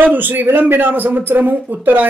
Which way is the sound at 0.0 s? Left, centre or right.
Right.